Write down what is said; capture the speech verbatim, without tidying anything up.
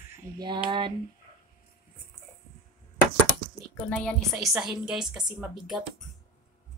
Ayan. Hindi ko na yan isa-isahin guys kasi mabigat.